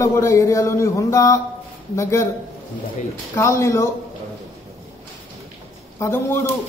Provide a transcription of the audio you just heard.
కూడా ఏరియాలోని హుందా నగర్ కాలనీలో 13